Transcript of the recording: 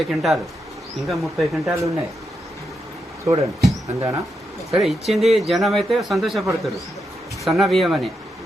Quintal, ఇంకా 30 quintal ఉన్నాయి చూడండి. అంతేనా? సరే, ఇచ్చింది జనం అయితే సంతోషపడతారు సన్న బియ్యం అని.